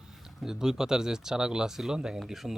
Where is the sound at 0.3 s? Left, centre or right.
Centre.